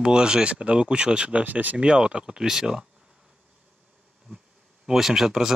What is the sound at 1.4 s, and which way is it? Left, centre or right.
Speech, right.